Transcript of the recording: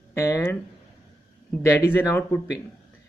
and that is an output pin.